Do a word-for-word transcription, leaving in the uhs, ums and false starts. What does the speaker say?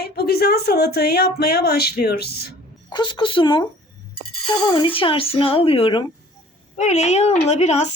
Bu güzel salatayı yapmaya başlıyoruz. Kuskusumu tavamın içerisine alıyorum. Böyle yağımla biraz